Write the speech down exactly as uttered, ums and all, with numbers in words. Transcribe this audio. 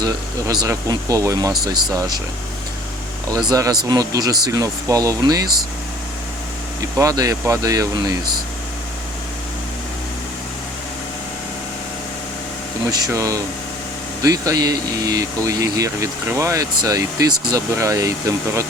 Розрахунковою масою сажі. Але зараз воно дуже сильно впало вниз і падає, падає вниз. Тому що дихає, і коли єгер відкривається, і тиск забирає, і температуру.